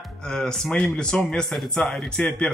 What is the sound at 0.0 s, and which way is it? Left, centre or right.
Speech, centre.